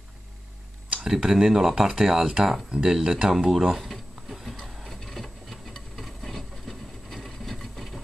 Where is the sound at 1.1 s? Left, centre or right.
Centre.